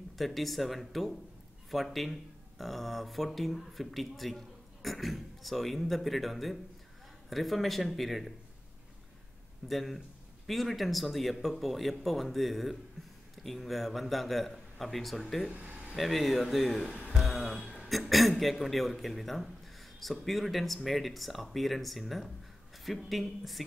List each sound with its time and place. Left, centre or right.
0.2 s speech: centre
9.7 s speech: centre
15.5 s a sound: right
16.0 s speech: centre
17.2 s a sound: centre
17.8 s speech: centre